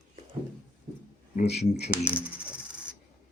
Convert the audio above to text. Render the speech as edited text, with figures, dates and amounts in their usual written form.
Dur şimdi çözeceğim.